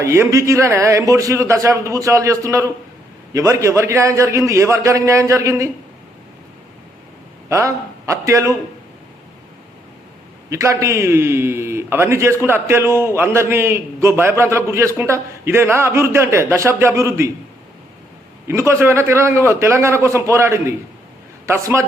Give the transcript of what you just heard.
ఏం బీకిరానే, ఏం బొడిసిర్రు? దశాబ్ది ఉత్సవాలు చేస్తున్నారు. ఎవరికి న్యాయం జరిగింది? ఏ వర్గానికి న్యాయం జరిగింది? హత్యలు ఇట్లాంటి అవన్నీ చేసుకుంటా, హత్యలు, అందరినీ భయభ్రాంతులకు గురి చేసుకుంటా, ఇదేనా అభివృద్ధి అంటే? దశాబ్ది అభివృద్ధి ఇందుకోసమైనా తెలంగాణ కోసం పోరాడింది? తస్మాత్.